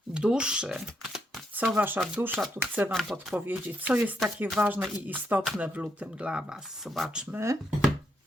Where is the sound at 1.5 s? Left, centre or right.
Right.